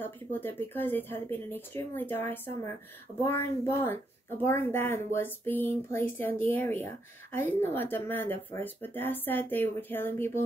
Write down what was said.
Tell people that because it had been an extremely dry summer, a burn ban was being placed on the area. I didn't know what that meant at first, but Dad said they were telling people.